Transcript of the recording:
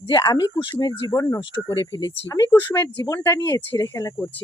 যে আমি কুসুমের জীবন নষ্ট করে ফেলেছি, আমি কুসুমের জীবনটা নিয়ে ছেলে খেলা করছি।